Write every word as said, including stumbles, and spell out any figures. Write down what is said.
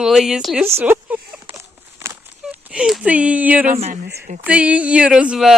Якщо що. Це її роз... На мене спити. Це її розвела.